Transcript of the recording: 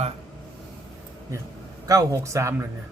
เนี่ย 963 เลยเนี่ย